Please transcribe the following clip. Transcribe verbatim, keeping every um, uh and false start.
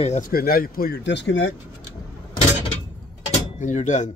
Okay, that's good. Now you pull your disconnect and you're done.